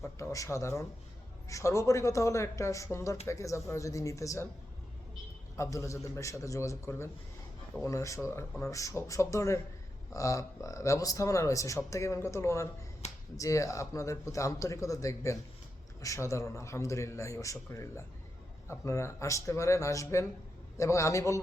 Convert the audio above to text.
ব্যাপারটা অসাধারণ। সর্বোপরি কথা হলো একটা সুন্দর প্যাকেজ আপনারা যদি নিতে চান, আব্দুল আজাদ ভাইয়ের সাথে যোগাযোগ করবেন। ওনার সব ধরনের ব্যবস্থাপনা রয়েছে। সব থেকে মেন কথা হলো ওনার যে আপনাদের প্রতি আন্তরিকতা দেখবেন, অসাধারণ। আলহামদুলিল্লাহ ও শুকরিল্লাহ। আপনারা আসতে পারেন, আসবেন। এবং আমি বলব।